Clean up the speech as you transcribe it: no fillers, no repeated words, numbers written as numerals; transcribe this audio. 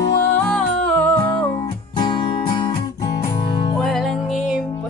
Wow. Walang